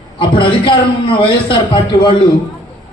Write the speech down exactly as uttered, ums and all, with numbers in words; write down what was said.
అప్పుడు అధికారం ఉన్న వైఎస్ఆర్ పార్టీ వాళ్ళు.